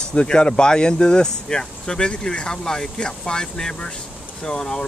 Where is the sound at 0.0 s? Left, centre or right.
Centre.